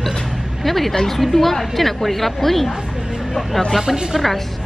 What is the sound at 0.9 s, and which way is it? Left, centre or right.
Speech, centre.